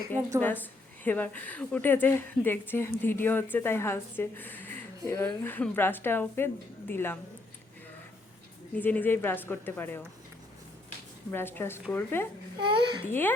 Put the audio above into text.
ব্যাস, এবার উঠেছে, দেখছে ভিডিও হচ্ছে তাই হাসছে। এবার ব্রাশটা ওকে দিলাম, নিজে নিজেই ব্রাশ করতে পারে ও। ব্রাশ ট্রাশ করবে দিয়ে।